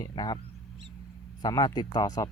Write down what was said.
นะครับ สามารถติดต่อสอบ